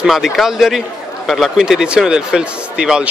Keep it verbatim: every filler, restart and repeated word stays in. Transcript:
Di Cagliari per la quinta edizione del Festival.